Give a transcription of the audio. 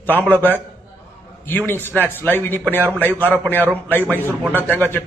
தாம்பூல back, evening snacks, live இனி பணியாரம், live கார பணியாரம், live Mysore bonda, தேங்காய் சட்னி.